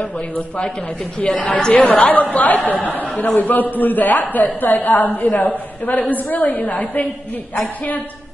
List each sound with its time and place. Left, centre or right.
1.2 s a woman's voice: left